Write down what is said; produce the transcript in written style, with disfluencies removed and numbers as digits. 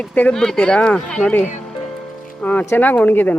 ತೆಗೆದು ಬಿಡ್ತೀರಾ? ನೋಡಿ, ಹಾಂ, ಚೆನ್ನಾಗಿ ಒಣಗಿದೆ.